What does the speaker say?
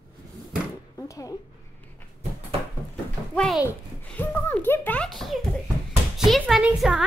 Okay. Wait, hang on, get back here. She's running, so